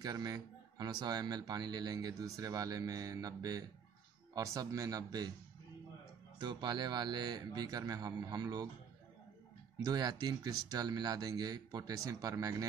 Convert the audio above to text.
Beaker में हम लोग 100 ml पानी ले लेंगे, दूसरे वाले में 90 और सब में 90। तो पहले वाले बीकर में हम लोग 2 या 3 क्रिस्टल मिला देंगे पोटेशियम परमैंगनेट।